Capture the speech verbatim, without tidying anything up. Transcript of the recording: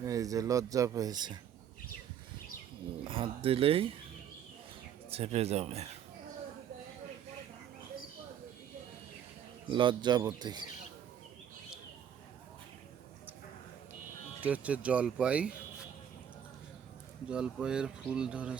এই যে লজ্জা পেয়েছে, হাত দিলেই চেপে যাবে। লজ্জাবতী। এটা হচ্ছে জলপাই, জলপাইয়ের ফুল ধরেছে।